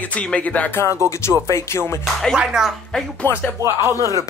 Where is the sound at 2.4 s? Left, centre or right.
Centre.